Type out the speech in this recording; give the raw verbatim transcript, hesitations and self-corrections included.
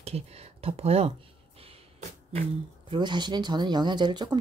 이렇게 덮어요. 음, 그리고 사실은 저는 영양제를 조금